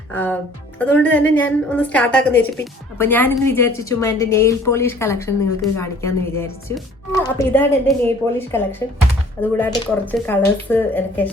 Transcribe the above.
അതുകൊണ്ട് തന്നെ ഞാൻ ഒന്ന് സ്റ്റാർട്ടാക്കുന്ന വിചാരിച്ചു. അപ്പോൾ ഞാനിന്ന് വിചാരിച്ചു ചുമ്മാ എന്റെ nail polish collection നിങ്ങൾക്ക് കാണിക്കാമെന്ന് വിചാരിച്ചു. അപ്പോൾ ഇതാണ് എന്റെ nail polish collection. അതുകൂടാതെ കുറച്ച് കളേഴ്സ് എനിക്ക്.